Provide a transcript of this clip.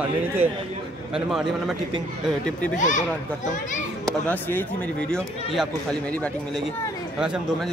नहीं थे, मैंने मार दिया, वरना मैं टिप टिप भी खेलता हूँ, रन करता हूँ। और बस यही थी मेरी वीडियो, ये आपको खाली मेरी बैटिंग मिलेगी। वैसे हम दो मैच।